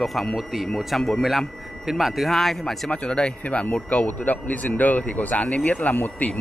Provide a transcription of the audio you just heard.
Vào khoảng 1 tỷ 145. Phiên bản thứ hai, phiên bản trước mắt chúng ta đây, phiên bản một cầu tự động Legender thì có giá niêm yết là 1 tỷ.